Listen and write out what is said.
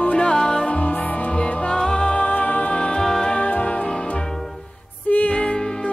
Una ansiedad. Siento.